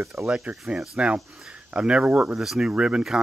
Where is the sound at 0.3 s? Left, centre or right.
Centre.